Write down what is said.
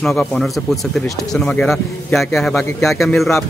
होगा आप ऑनर से पूछ सकते हैं रिस्ट्रिक्शन वगैरह क्या क्या है, बाकी क्या क्या मिल रहा है।